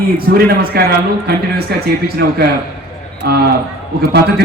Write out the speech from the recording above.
సూర్య నమస్కారాలు కంటిన్యూస్ గా చేపించిన ఒక పద్ధతి.